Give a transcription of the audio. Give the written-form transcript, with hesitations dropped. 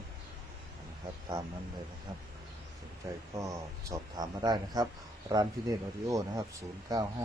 นะครับ ตามนั้นเลยนะครับ สนใจก็สอบถามมาได้นะครับ ร้านพิเนตออดิโอนะครับ 095